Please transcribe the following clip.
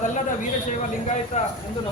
ಅದಲ್ಲದ ವೀರಶೈವ ಲಿಂಗಾಯತ ಎಂದು.